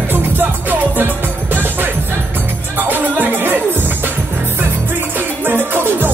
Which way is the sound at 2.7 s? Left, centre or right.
Right.